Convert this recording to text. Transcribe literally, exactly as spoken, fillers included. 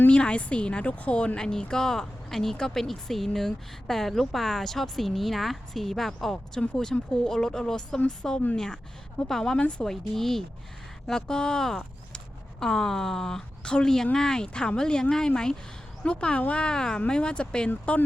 มีหลายสีนะทุกคน อันนี้ก็อันนี้ก็เป็นอีกสีนึง แต่ลูกปลาชอบสีนี้นะ สีแบบออกชมพูชมพูโอรสโอรสส้มๆเนี่ย ลูกปลาว่ามันสวยดี แล้วก็ เอ่อเขาเลี้ยงง่าย ถามว่าเลี้ยงง่ายไหม ลูกปลาว่าไม่ว่าจะเป็นต้น